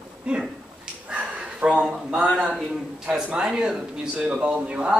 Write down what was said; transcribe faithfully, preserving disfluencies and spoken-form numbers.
Hmm. From Mona in Tasmania, the Museum of Old New Art.